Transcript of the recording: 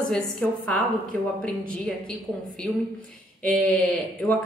As vezes que eu falo que eu aprendi aqui com o filme, eu